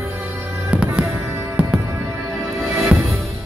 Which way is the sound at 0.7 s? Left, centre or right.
Centre.